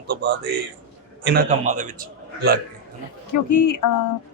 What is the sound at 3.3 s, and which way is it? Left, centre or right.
Speech, left.